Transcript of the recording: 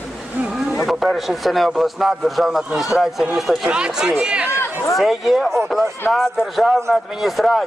Ну, по-перше, це не обласна державна адміністрація міста Чернівці. Це є обласна державна адміністрація.